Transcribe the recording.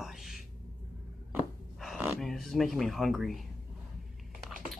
Gosh. Man, this is making me hungry.